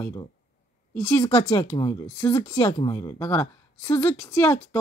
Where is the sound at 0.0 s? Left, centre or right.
Centre.